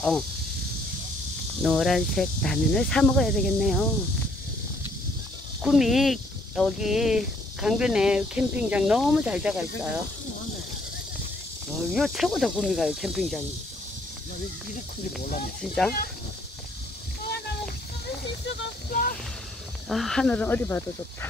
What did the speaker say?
노란색 라면을 사 먹어야 되겠네요. 구미 여기 강변에 캠핑장 너무 잘 돼가 있어요. 이거 최고다, 구미가 캠핑장이. 나 이렇게 큰 줄 몰랐네. 진짜? 아, 하늘은 어디 봐도 좋다.